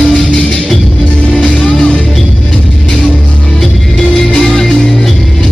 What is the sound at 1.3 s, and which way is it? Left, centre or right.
Music, left.